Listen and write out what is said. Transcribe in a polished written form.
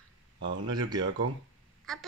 好，那就给阿公。